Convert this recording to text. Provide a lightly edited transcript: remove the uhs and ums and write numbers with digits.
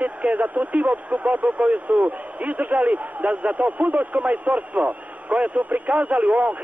Za tu divovsku borbu koju su izdržali, za to fudbalsko majstorstvo koje su prikazali u ovom.